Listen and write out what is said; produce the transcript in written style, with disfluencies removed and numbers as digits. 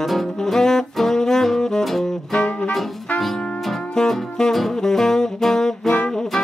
(no speech)